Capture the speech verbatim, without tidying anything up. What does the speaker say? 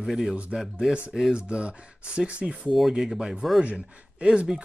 Videos that this is the sixty-four gigabyte version is because